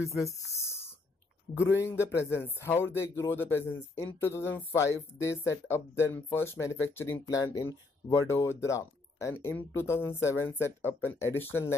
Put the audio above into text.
Business. Growing the presence. How they grow the presence? In 2005, they set up their first manufacturing plant in Vadodara, and in 2007 set up an additional